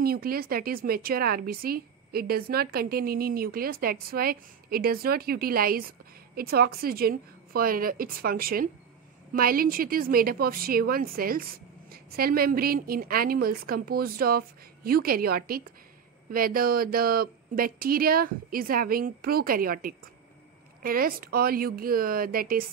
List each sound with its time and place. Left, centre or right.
0.0 s speech: right